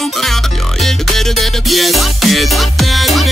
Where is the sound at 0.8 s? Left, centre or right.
Centre.